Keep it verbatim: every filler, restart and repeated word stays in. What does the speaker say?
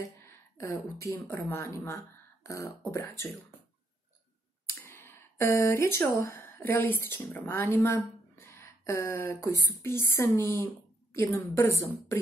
u tim romanima obrađuju. Riječ je o realističnim romanima koji su pisani jednom brzom